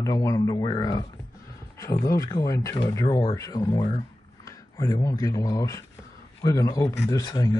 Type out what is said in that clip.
I don't want them to wear out. So those go into a drawer somewhere where they won't get lost. We're going to open this thing.